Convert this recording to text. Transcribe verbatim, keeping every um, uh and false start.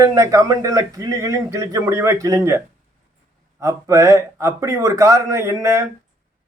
என்ன கமெண்டில் கிளி கிளின்னு கிழிக்க முடியுமா கிளிங்க. அப்போ அப்படி ஒரு காரணம் என்ன?